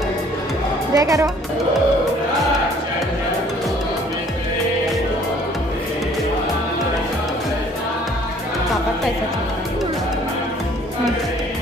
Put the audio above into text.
जय करो। पापा कैसा।